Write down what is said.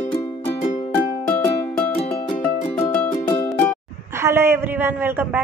Hello everyone, welcome back.